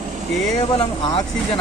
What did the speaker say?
కేవలం ఆక్సిజన్.